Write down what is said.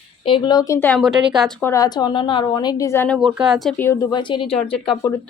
এগুলোও কিন্তু এমব্রয়ডারি কাজ করা আছে। অন্যান্য আরও অনেক ডিজাইনের বোরকা আছে pure Dubai cherry georgette কাপড়ের।